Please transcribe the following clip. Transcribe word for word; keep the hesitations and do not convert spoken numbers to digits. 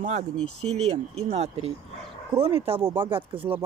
Магний, селен и натрий. Кроме того, богат козлобородник.